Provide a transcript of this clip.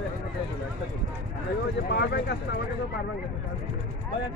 ওই যে power bank আছে, আমার কাছেও পাওয়ার ব্যাংক আছে।